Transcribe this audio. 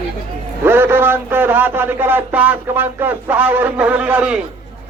गाडी क्रमांक 10चा निकाल आहे. तास क्रमांक 6 वरून धावलेली गाडी.